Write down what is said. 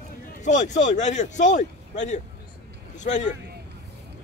Sully, Sully, right here. Sully, right here. Just right here.